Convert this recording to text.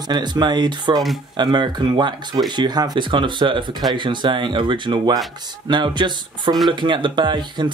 And it's made from American wax, which you have this kind of certification saying original wax. Now, just from looking at the bag, you can